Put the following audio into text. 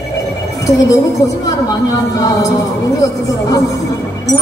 제가 너무 거짓말을 많이 하면 오류가 뜨더라고요.